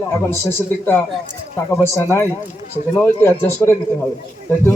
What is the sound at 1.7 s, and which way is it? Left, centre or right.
A man's voice, centre.